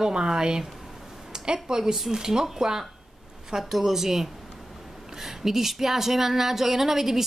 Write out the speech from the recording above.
Mai. E poi quest'ultimo qua fatto così. Mi dispiace, mannaggia, che non avete visto.